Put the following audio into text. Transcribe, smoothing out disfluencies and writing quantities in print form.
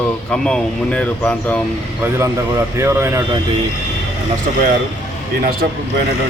ఖమ్మం మున్నేరు ప్రాంతం ప్రజలంతా కూడా తీవ్రమైనటువంటి నష్టపోయారు. ఈ నష్టపోయినటువంటి